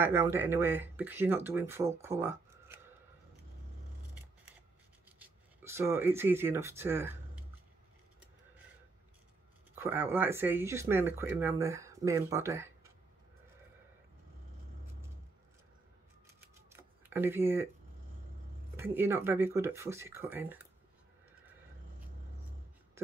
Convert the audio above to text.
Round it anyway, because you're not doing full colour, so it's easy enough to cut out. Like I say, you're just mainly cutting around the main body, and if you think you're not very good at fussy cutting,